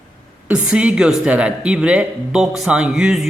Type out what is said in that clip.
Isıyı gösteren ibre 90, 100,